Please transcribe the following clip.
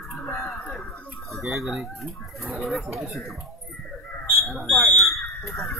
Okay, ganito.